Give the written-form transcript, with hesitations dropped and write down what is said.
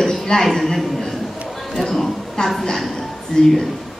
依赖着那个叫什么大自然的资源。